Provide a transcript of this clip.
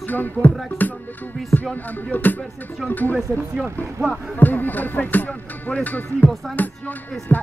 Con reacción de tu visión, amplio tu percepción, tu decepción. Guau, es mi perfección, por eso sigo, sanación es la